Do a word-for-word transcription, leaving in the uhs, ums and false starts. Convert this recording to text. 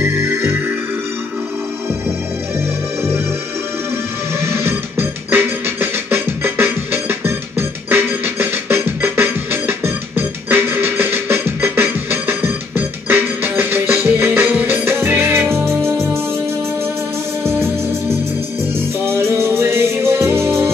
I'm wishing on a star. Follow where you are.